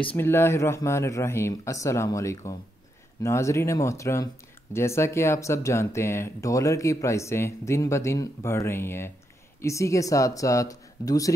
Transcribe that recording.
बिस्मिल्लाहिर्रहमानिर्रहीम। अस्सलाम वालेकुम। नाज़रीन मोहतरम, जैसा कि आप सब जानते हैं, डॉलर की प्राइसें दिन ब दिन बढ़ रही हैं। इसी के साथ साथ दूसरी।